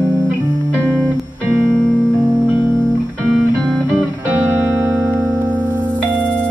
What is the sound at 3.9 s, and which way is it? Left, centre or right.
Music, centre.